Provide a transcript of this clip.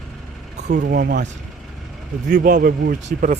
Курва мать. Дві баби будуть і.